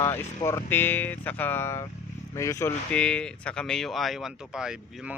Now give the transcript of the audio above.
Sporty, saka Mio Sulti, saka Mio I 125. Yung mga